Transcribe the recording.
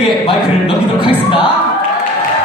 마이크를 넘기도록 하겠습니다.